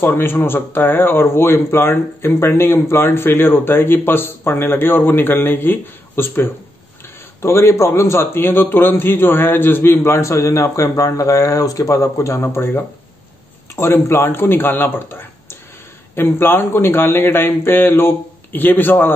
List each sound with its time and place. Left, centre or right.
0.0 s speech: left
12.4 s speech: left